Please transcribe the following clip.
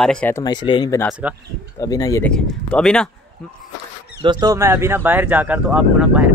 बारिश है तो मैं इसलिए नहीं बना सका। तो अभी ना ये देखें, तो अभी ना दोस्तों मैं अभी ना बाहर जाकर तो आपको ना बाहर।